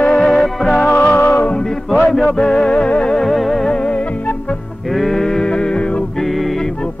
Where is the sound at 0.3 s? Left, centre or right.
Centre.